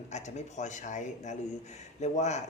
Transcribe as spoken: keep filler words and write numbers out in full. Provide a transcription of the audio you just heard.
อาจจะไม่พอใช้นะหรือเรียกว่า